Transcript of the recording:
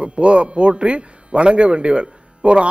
போற்றி வணங்க வேண்டியவர். இப்போ ஒரு